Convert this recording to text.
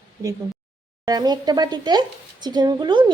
দেখুন, আমি একটা বাটিতে চিকেনগুলো।